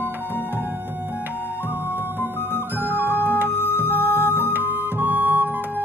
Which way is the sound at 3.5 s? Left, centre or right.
Left.